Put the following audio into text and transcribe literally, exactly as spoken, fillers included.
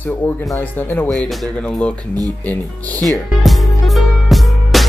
To organize them in a way that they're gonna look neat in here.